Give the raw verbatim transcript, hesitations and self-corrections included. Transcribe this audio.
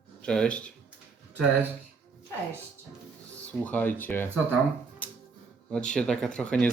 Cześć. Cześć. Cześć. Słuchajcie. Co tam? No dzisiaj taka trochę.